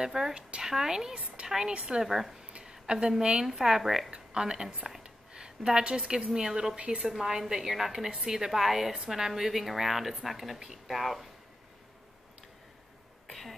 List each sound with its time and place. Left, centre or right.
0.0 s a woman's voice: centre
2.0 s speech: centre
2.6 s a woman's voice: centre
4.1 s speech: right
5.0 s a sound: right
5.7 s a woman's voice: centre
13.3 s a sound: centre